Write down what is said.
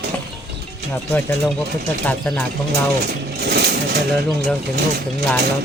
เพื่อจะลงพระพุทธศาสนาของเรา ให้เจริญรุ่งเรืองถึงลูกถึงหลานเรา